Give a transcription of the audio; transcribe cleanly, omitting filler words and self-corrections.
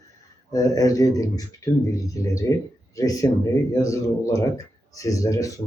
Elde edilmiş bütün bilgileri resimli, yazılı olarak sizlere sunuyorum.